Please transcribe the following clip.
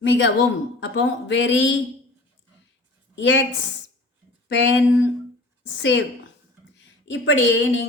மிகவும். அப்போ very expensive. இப்படி நீங்கள்.